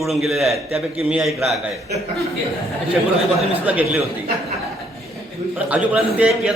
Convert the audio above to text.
निवडून गेलेले आहेत, त्यापैकी मी एक ग्राहक आहे. 100 रुपये बॉटल मी सुद्धा घेतली होती, पण अजूनपर्यंत ते.